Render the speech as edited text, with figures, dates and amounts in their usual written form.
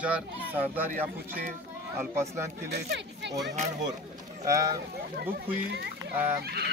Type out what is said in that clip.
Serdar Yapuçi, Alparslan Kılıç, Orhan Hor. Bu kuyu.